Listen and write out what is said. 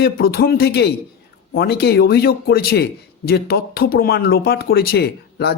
প্রথম থেকেই অনেকেই অভিযোগ করেছে যে তথ্য প্রমাণ লোপাট করেছে।